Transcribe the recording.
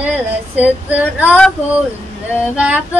I sit there a hole in love.